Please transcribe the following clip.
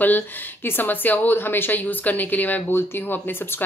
की समस्या हो, हमेशा यूज़ करने के लिए मैं बोलती हूँ अपने सब्सक्राइबर।